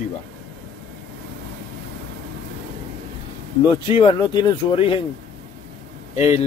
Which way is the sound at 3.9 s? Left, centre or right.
Centre.